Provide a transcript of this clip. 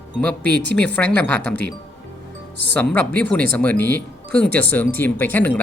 เมื่อปีที่มีแฟรงค์แลมพาร์ดทำทีม สำหรับลิเวอร์พูลในซัมเมอร์นี้เพิ่งจะเสริมทีมไปแค่หนึ่ง